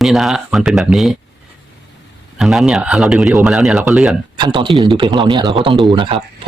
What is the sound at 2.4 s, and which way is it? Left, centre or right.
Speech, centre.